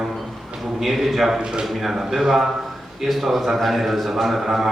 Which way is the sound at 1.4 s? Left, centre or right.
Centre.